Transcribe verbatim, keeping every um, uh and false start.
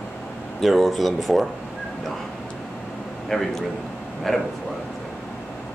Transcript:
You ever worked with him before? No. Never even really met him before, I don't think.